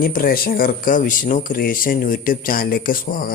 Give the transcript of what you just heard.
പ്രേക്ഷകർക്ക് Vishnu creation YouTube ചാനലിലേക്ക് സ്വാഗതം.